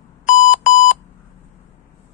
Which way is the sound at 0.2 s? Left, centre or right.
Left.